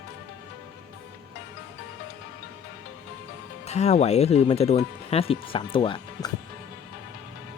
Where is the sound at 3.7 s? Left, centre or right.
Left.